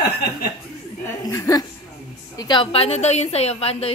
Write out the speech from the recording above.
Ikaw, paano daw yun sa'yo? Paano daw?